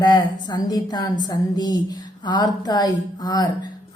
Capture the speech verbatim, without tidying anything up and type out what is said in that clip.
சந்தித்தான் சந்தி, ஆர்த்தாய் ஆர்.